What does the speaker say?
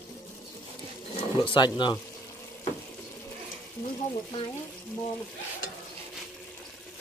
លក់សាច់ណោះ មើលហូបមួយបាយមក។